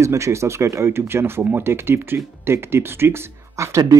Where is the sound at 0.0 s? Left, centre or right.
Right.